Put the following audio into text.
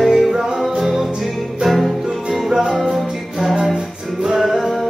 เราจึงเป็นตัวเราที่แท้เสมอ